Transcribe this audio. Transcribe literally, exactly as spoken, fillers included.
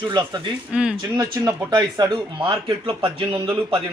వస్తుంది. చిన్న చిన్న బుట్ట ఇస్తాడు. మార్కెట్ లో పద్దెనిమిది వందలు, పదిహేను.